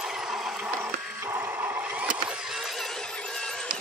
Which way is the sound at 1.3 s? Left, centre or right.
Right.